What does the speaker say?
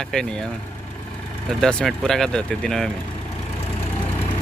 कहीं नहीं है, तो 10 मिनट पूरा कर देते दिन में।